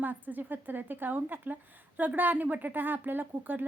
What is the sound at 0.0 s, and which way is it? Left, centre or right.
A woman's voice, right.